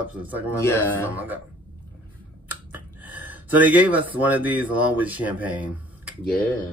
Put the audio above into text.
Or second runner-up, something like that. So they gave us one of these along with champagne. Yeah.